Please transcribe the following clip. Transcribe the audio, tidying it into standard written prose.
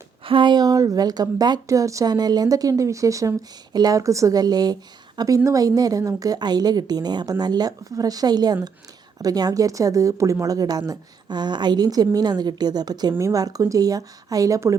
Hi all, welcome back to our channel. എന്തൊക്കെയുണ്ട് വിശേഷം? എല്ലാവർക്കും സുഖമല്ലേ? അപ്പോൾ ഇന്ന് വൈകുന്നേരം നമുക്ക് അയില കിട്ടീനെ. അപ്പോൾ നല്ല ഫ്രഷ് അയിലയാണ്. അപ്പോൾ ഞാൻ വിചാരിച്ചത് പുളിമുളക് ഇടാമെന്ന്. അയിലയും ചെമ്മീനാണ് കിട്ടിയത്. അപ്പോൾ ചെമ്മീൻ വറുക്കുകയും ചെയ്യുക, അയില പുളി.